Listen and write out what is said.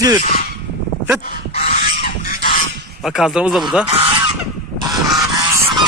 Gelir. Yat. Bak kazlarımız da burada.